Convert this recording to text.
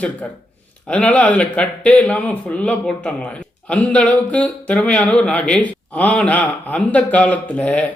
இருக்கார். அதனால் அதில் கட்டே இல்லாமல் ஃபுல்லாக போட்டாங்களாம். அந்த அளவுக்கு திறமையானவர் நாகேஷ். ஆனால் அந்த காலத்தில்